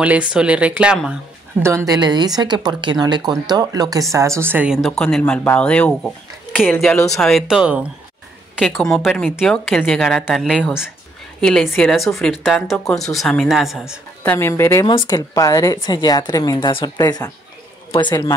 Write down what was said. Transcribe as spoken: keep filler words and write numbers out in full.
Molesto le reclama, donde le dice que por qué no le contó lo que estaba sucediendo con el malvado de Hugo, que él ya lo sabe todo, que cómo permitió que él llegara tan lejos y le hiciera sufrir tanto con sus amenazas. También veremos que el padre se lleva tremenda sorpresa, pues el